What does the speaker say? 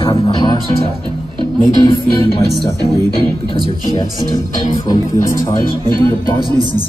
Having a heart attack. Maybe you feel you might stop breathing because your chest and throat feels tight. Maybe your bodily sensations.